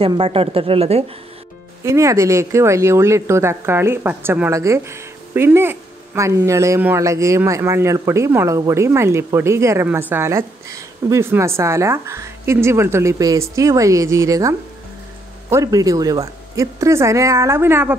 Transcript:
ചെമ്പാട്ടം എടുത്തിട്ടുള്ളത്. ഇനി അതിലേക്ക് വലിയ ഉള്ളി ഇട്ടു, തക്കാളി, പച്ചമുളക്, പിന്നെ മഞ്ഞൾ, മുളക്, മഞ്ഞൾപ്പൊടി, മുളക് പൊടി, മല്ലിപ്പൊടി, ഗരം മസാല, ബീഫ് മസാല, ഇഞ്ചി വെളുത്തുള്ളി പേസ്റ്റ്, വലിയ ജീരകം, ഒരു പിടി ഉലുവ. ഇത്രയും സാധനം അളവിനാ.